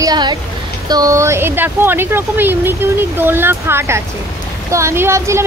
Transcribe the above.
হাট। তো এই দেখো অনেক রকমের ইউনিক ইউনিক দোলনা খাট আছে। তো আমি ভাবছিলাম।